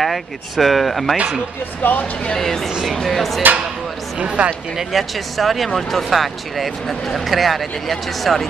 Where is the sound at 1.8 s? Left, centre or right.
Left.